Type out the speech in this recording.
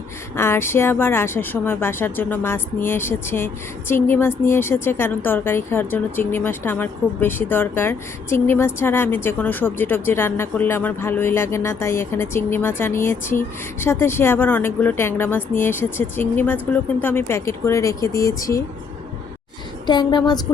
আর সে আবার আসার সময় বাসার জন্য মাছ নিয়ে এসেছে, চিংড়ি মাছ নিয়ে এসেছে, কারণ তরকারি খাওয়ার জন্য চিংড়ি মাছটা আমার খুব বেশি দরকার। চিংড়ি মাছ ছাড়া আমি যে কোনো সবজি টবজি রান্না করলে আমার ভালোই লাগে না, তাই এখানে চিংড়ি মাছ আনিয়েছি। সাথে সে আবার অনেকগুলো ট্যাংরা মাছ নিয়ে এসেছে। চিংড়ি মাছগুলো কিন্তু আমি প্যাকেট করে রেখে দিয়েছি। ট্যাংরা মাছগুলো।